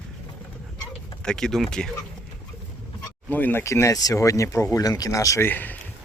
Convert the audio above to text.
Такі думки. Ну і на кінець сьогодні прогулянки нашої.